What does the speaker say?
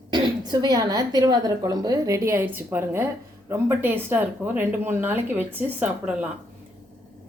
சுவையான திருவாதிரை குழம்பு ரெடி ஆயிடுச்சு பாருங்கள். ரொம்ப டேஸ்ட்டாக இருக்கும். 2-3 நாளைக்கு வச்சு சாப்பிடலாம்.